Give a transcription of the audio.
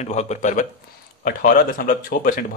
भाग पर पर्वत, 18.6%